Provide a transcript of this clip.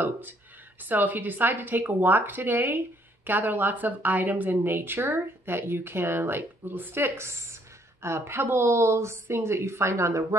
So if you decide to take a walk today, gather lots of items in nature that you can, like little sticks, pebbles, things that you find on the